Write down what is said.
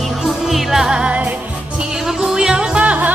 回来，千万不要把。